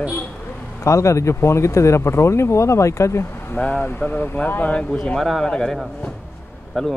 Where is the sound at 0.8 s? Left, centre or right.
Left.